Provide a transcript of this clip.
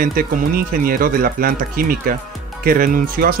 Como un ingeniero de la planta química que renunció a su